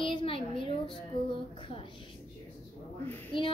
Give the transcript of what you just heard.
He is my middle schooler crush. You know.